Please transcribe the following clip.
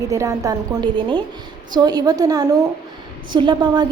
ಇದ್ದೀರಾ ಅಂತ ಅಂದ್ಕೊಂಡಿದ್ದೀನಿ. ಸೊ ಇವತ್ತು ನಾನು ಸುಲಭವಾಗಿ.